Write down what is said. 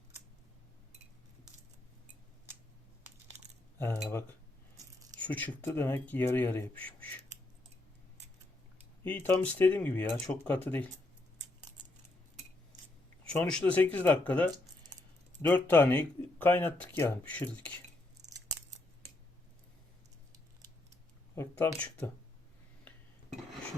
Ha, bak. Su çıktı, demek ki yarı yarıya pişmiş. İyi, tam istediğim gibi ya. Çok katı değil. Sonuçta 8 dakikada 4 taneyi kaynattık yani, pişirdik. Bak tam çıktı.